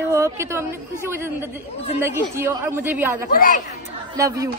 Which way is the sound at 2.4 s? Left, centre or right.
Centre.